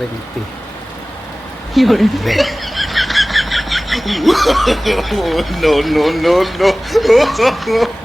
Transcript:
No, no, no, no.